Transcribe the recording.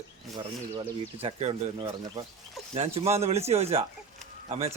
പറഞ്ഞു ഇതുപോലെ വീട്ടിൽ ചക്കയുണ്ട് എന്ന് പറഞ്ഞപ്പോൾ ഞാൻ ചുമ്മാ ഒന്ന് വിളിച്ചു ചോദിച്ചാ, അമ്മ.